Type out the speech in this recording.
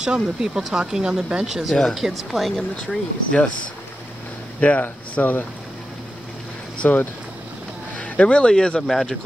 Show them the people talking on the benches or the kids playing in the trees. Yes. Yeah. So it really is a magical.